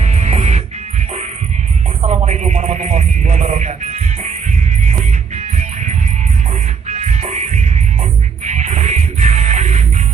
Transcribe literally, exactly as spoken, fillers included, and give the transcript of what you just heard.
Assalamualaikum warahmatullahi wabarakatuh.